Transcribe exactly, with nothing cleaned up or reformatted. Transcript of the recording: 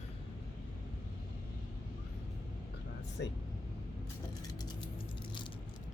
คลาสสิก